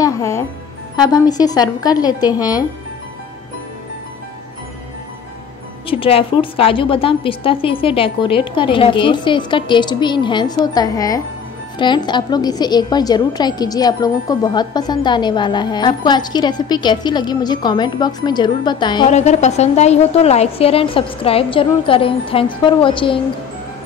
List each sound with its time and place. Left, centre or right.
0.0 s music: centre
1.0 s a woman's voice: centre
5.9 s a woman's voice: centre